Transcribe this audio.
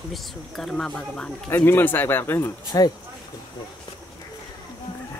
विश्वकर्मा भगवान की। निमन से एक बार कहनु है।